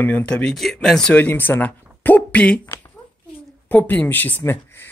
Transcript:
Tabii ki. Ben söyleyeyim sana. Poppy. Poppy'ymiş ismi.